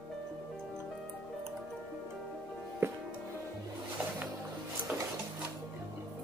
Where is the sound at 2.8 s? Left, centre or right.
Right.